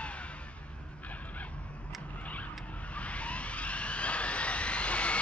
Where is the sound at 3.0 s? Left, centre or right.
Left.